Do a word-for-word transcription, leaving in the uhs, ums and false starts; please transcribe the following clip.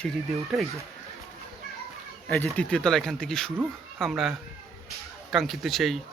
সিঁড়ি দিয়ে উঠে এই যে এই যে তৃতীয় তলা, এখান থেকে শুরু। আমরা কাঙ্ক্ষিত সেই।